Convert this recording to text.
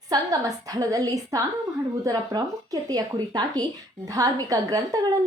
ಸಂಗಮ ಸ್ಥಳದಲ್ಲಿ ಸ್ನಾನ ಮಾಡುವುದರ ಪ್ರಾಮುಖ್ಯತೆಯ ಕುರಿತಾಗಿ ಧಾರ್ಮಿಕ ಗ್ರಂಥಗಳಲ್ಲಿ.